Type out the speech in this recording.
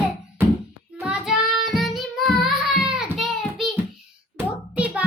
মা জননী মহাদেবী ভক্তি।